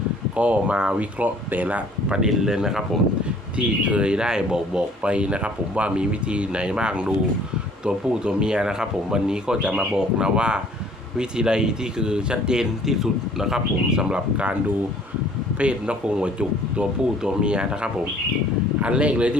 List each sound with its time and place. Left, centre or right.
0.3 s speech: right
3.6 s speech: right